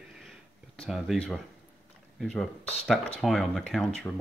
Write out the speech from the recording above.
But these were stacked high on the counter in